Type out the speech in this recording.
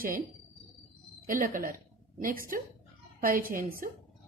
Chain yellow colour. Next 5 chains.